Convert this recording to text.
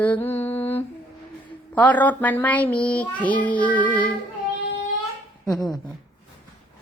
ง เพราะรถมันไม่มีขี่